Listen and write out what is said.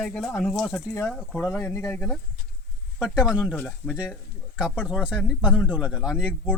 काय केलं, अनुभवासाठी या खोडाला यांनी काय केलं, पट्ट्या बांधून ठेवल्या, म्हणजे कापड थोडासा यांनी बांधून ठेवला त्याला आणि एक बोट.